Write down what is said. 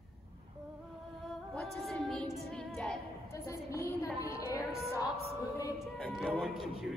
What does it mean to be dead? Does it mean that the air stops moving? And no one can hear